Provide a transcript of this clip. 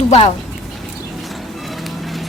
Gba o.